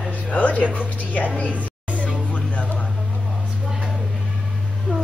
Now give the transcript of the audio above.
Oh, der guckt dich an, die ist so wunderbar.